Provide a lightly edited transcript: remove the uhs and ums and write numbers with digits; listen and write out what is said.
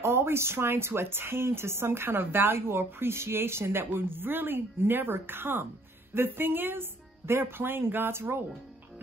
Always trying to attain to some kind of value or appreciation that would really never come. The thing is, they're playing God's role.